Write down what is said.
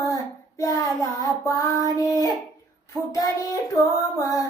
प्याला पाणी, फुटली टोम.